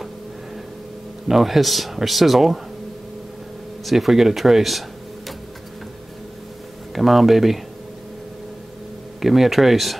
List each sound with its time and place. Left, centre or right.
1.2 s speech: centre
3.8 s speech: centre
7.0 s speech: centre
9.2 s speech: centre